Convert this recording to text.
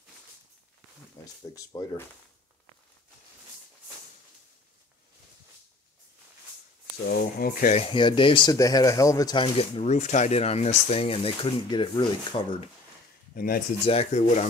Nice big spider. So, okay, yeah, Dave said they had a hell of a time getting the roof tied in on this thing, and they couldn't get it really covered. And that's exactly what I'm